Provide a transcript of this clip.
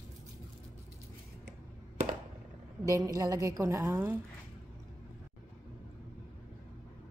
Then, ilalagay ko na ang